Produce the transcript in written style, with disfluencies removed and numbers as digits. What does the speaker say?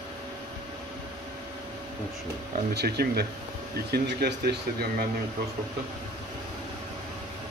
Tut şunu. Ben de çekeyim de. İkinci kez teşhis ediyorum ben de mikroskopta.